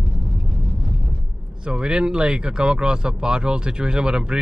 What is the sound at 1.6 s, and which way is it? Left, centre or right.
Speech, centre.